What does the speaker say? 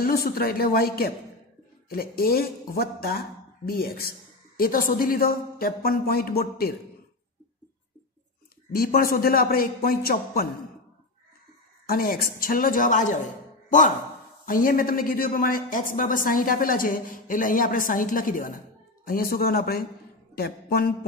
છેલ્લું સૂત્ર એટલે વાય કેપ, એટલે એ વત્તા બી એક્સ. એ તો શોધી લીધો 53.72, બી પણ શોધેલો આપણે 1.54 અને એક્સ. છેલ્લો જવાબ આ જ આવે. પણ અહીંયા મેં તમને કીધું એ પ્રમાણે એક્સ બરાબર 60 આપેલા છે, એટલે અહીંયા આપણે 60 લખી દેવાના. અહીંયા શું કરવાનું આપણે? 53.